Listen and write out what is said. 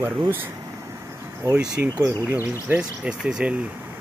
Guarrús, hoy 5 de junio de 2003, este es el